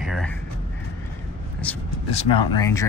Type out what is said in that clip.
Here, this mountain range right